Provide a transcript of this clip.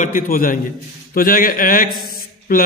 परिवर्तित हो जाएंगे, तो हो जाएगा x।